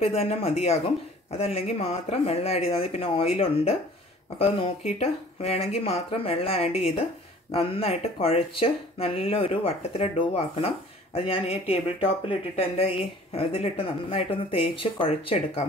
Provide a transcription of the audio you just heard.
അപ്പോൾ ഇത് തന്നെ മതിയാകും. അതല്ലെങ്കിൽ മാത്രം വെള്ളം ആഡ് ചെയ്താൽ മതി. പിന്നെ ഓയിലുണ്ട്, അപ്പോൾ അത് നോക്കിയിട്ട് വേണമെങ്കിൽ മാത്രം വെള്ളം ആഡ് ചെയ്ത് നന്നായിട്ട് കുഴച്ച് നല്ലൊരു വട്ടത്തിലെ ഡോ ആക്കണം. അത് ഞാൻ ഈ ടേബിൾ ടോപ്പിലിട്ടിട്ട് എന്റെ ഈ ഇതിലിട്ട് നന്നായിട്ടൊന്ന് തേച്ച് കുഴച്ചെടുക്കാം.